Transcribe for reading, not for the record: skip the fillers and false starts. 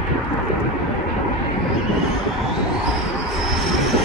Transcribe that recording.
(no speech)